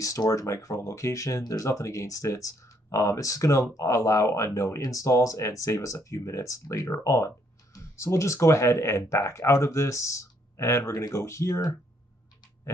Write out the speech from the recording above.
Storage microphone location. There's nothing against it. It's just going to allow unknown installs and save us a few minutes later on. So we'll just go ahead and back out of this, and we're going to go here.